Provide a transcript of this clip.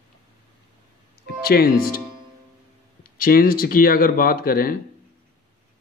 Changed, changed की अगर बात करें।